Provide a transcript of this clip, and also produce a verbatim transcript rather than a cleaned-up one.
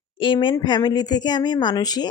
M N family থেকে আমি মানসী।